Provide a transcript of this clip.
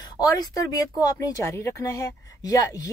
और इस तरबियत को आपने जारी रखना है या ये।